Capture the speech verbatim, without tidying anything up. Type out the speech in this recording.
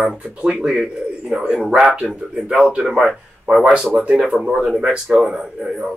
I'm completely, you know, enwrapped and enveloped in it. My, my wife's a Latina from northern New Mexico, and I, you know,